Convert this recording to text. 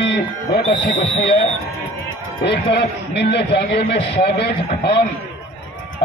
बहुत अच्छी कुश्ती है। एक तरफ नीले जांघे में शावेज खान।